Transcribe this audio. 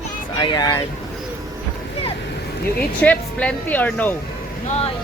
So, ayan. You eat chips plenty or no? No.